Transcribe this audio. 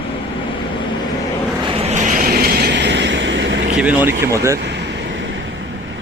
2012 model.